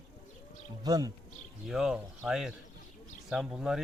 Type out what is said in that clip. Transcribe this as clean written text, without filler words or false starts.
Vın. Yo, hayır. Sen bunları